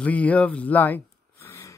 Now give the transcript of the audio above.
Of light.